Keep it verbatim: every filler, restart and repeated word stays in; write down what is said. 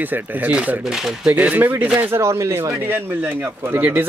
जी set है, heavy set है, sir बिल्कुल। देखिए इसमें भी इयरिंग्स के डिजाइन सर और मिलने वाले हैं। इसमें डिजाइन मिल जाएंगे आपको अलग अलग। देखिए डिजाइन।